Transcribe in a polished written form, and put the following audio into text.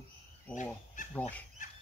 Or Roche.